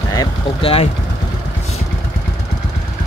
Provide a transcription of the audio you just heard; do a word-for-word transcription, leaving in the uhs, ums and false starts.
Đẹp, ok.